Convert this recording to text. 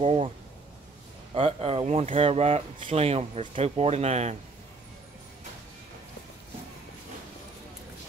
4, 1 terabyte slim is $249.